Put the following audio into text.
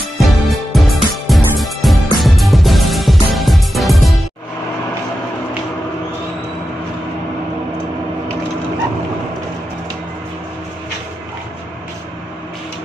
(no speech)